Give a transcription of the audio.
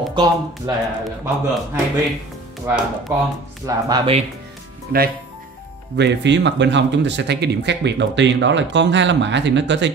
Một con là bao gồm hai bên và một con là ba bên. Đây, về phía mặt bên hông chúng ta sẽ thấy cái điểm khác biệt đầu tiên, đó là con hai la mã thì nó có thể.